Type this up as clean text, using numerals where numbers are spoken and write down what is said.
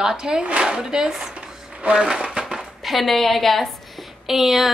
Is that what it is? Or penne, I guess. And